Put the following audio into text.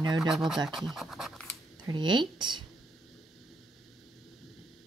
No double ducky. 38.